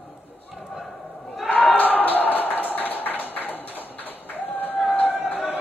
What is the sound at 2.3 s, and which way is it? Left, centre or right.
Music, left.